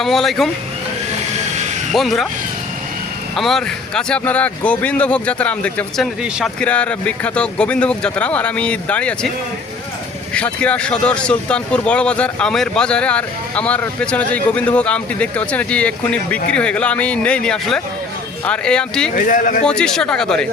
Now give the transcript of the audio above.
আসসালামু আলাইকুম বন্ধুরা, আমার কাছে আপনারা গোবিন্দভোগ জাতের আম দেখতে পাচ্ছেন। এটি সাতক্ষীরার বিখ্যাত গোবিন্দভোগ জাতের আম। আর আমি দাঁড়িয়ে আছি সাতক্ষীরা সদর সুলতানপুর বড়বাজার আমের বাজারে। আর আমার পেছনে যে গোবিন্দভোগ আমটি দেখতে পাচ্ছেন, এটি এক্ষুনি বিক্রি হয়ে গেল, আমি নেইনি আসলে। আর এই আমটি 2500 টাকা দরে।